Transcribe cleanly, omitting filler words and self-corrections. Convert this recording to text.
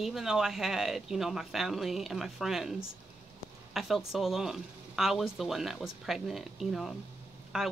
Even though I had, you know, my family and my friends, I felt so alone. I was the one that was pregnant, you know. I